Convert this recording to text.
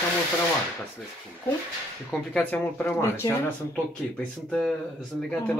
Mult prea mare ca să le schimb. Cum? E complicația mult prea mare. De ce? Și alea sunt ok. Păi sunt legate.